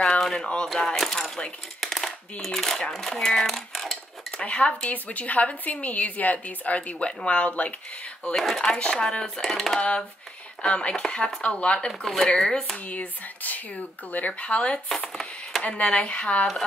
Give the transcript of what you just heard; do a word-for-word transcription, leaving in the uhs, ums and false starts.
Brown and all of that. I have like these down here. I have these, which you haven't seen me use yet. These are the Wet n Wild like liquid eyeshadows I love. Um, I kept a lot of glitters, these two glitter palettes, and then I have a